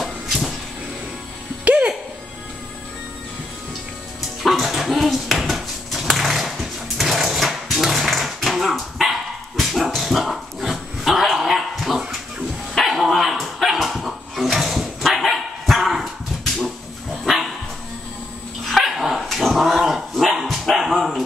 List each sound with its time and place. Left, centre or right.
0.0 s cupboard open or close: centre
1.6 s music: right
4.4 s a sound: centre
9.6 s dog: centre
17.2 s dog: centre
18.7 s dog: centre